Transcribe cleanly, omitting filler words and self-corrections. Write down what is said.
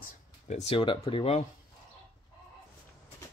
That sealed up pretty well.